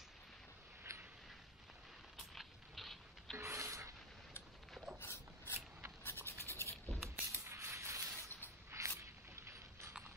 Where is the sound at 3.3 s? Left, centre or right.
Right.